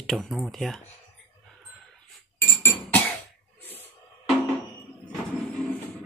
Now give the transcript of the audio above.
Rau hnub thiab.